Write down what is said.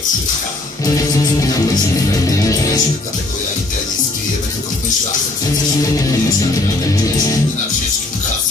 Dlatego ja i Denis bijemy tylko w myślach. Na ciężkim.